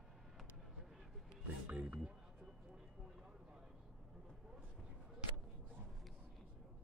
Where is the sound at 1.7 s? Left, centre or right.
Right.